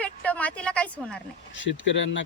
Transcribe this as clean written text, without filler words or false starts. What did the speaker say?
मातीला काहीच होणार नाही. शेतकऱ्यांना.